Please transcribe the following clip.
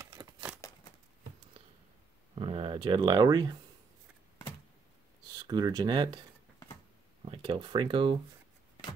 Jed Lowrie, Scooter Gennett, Maikel Franco.